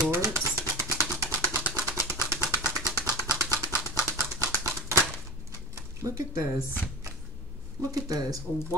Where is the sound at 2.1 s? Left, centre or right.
Right.